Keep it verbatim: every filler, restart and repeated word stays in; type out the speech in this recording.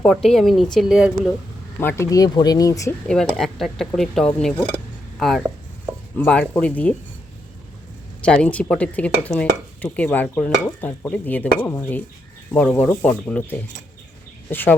পটেই আমি নিচের লেয়ারগুলো মাটি দিয়ে ভরে নিয়েছি। এবার একটা একটা করে টব নেব আর বার করে দিয়ে চার ইঞ্চি পটের থেকে প্রথমে টুকে বার করে নেব, তারপরে দিয়ে দেবো আমার এই বড় বড় পটগুলোতে। সব।